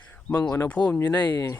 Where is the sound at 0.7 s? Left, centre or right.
Left.